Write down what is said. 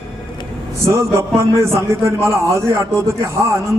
सहज गप्पांमध्ये सांगितलं आणि मला आजही आठवतं की हा आनंद.